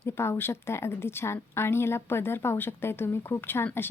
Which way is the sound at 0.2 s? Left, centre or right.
Left.